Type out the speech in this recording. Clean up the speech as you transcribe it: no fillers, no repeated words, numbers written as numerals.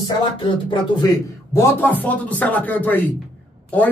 Celacanto pra tu ver. Bota uma foto do celacanto aí. Olha.